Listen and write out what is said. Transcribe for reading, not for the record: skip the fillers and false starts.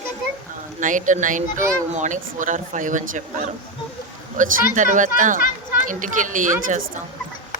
Night 9 to morning 4 or 5 అని చెప్పారు. వచ్చిన తర్వాత ఇంటికి వెళ్ళి ఏం చేస్తాం?